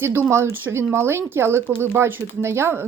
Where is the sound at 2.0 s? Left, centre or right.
Right.